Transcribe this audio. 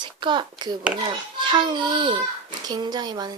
색깔, 그 뭐냐, 향이 굉장히 많은.